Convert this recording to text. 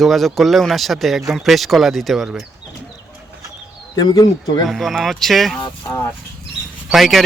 যোগাযোগ করলে ওনার সাথে একদম ফ্রেশ কলা দিতে পারবে। কেমিক্যাল মুক্ত। গোনা হচ্ছে পাইকারি।